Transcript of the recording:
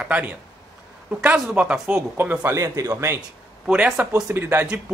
Catarina. No caso do Botafogo, como eu falei anteriormente, por essa possibilidade de